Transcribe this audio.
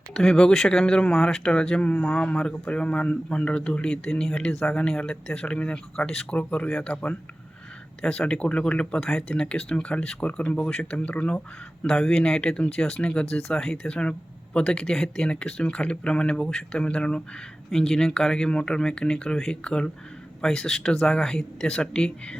तुम्ही बघू शकता मित्रांनो, महाराष्ट्र राज्य महामार्ग परिवहन मंडळ धुळे इथे निघाली जागा निघाल्या. त्यासाठी मी खाली स्क्रोल करूयात आपण. त्यासाठी कुठले कुठले पद आहेत ते नक्कीच तुम्ही खाली स्क्रोल करून बघू शकता मित्रांनो. 10वी आणि ITI तुमची असणे गरजेचं आहे. त्यासाठी पदं किती आहेत ते नक्कीच तुम्ही खालीप्रमाणे बघू शकता मित्रांनो. इंजिनिअरिंग कारागीर, motor mechanical vehicle 65 जागा आहेत. त्यासाठी.